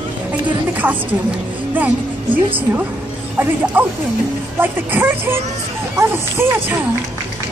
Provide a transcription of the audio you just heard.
And get into costume. Then you two are going to open like the curtains of a theater.